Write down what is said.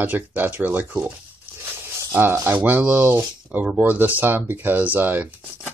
That's really cool. I went a little overboard this time because I